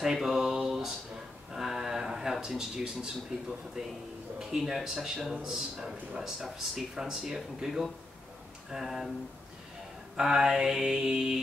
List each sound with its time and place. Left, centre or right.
0.0 s a sound: centre
3.3 s speech: centre
10.1 s speech: centre